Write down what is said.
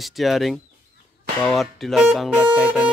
Steering, power tiller, Bangla.